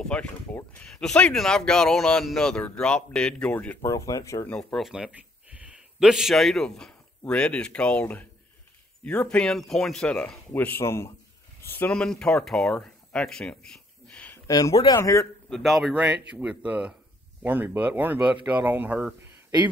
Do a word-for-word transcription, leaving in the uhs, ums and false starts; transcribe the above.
Fashion Report. This evening I've got on another drop dead gorgeous pearl snap shirt and those pearl snaps. This shade of red is called European Poinsettia with some cinnamon tartar accents. And we're down here at the Dobby Ranch with uh, Wormy Butt. Wormy Butt's got on her.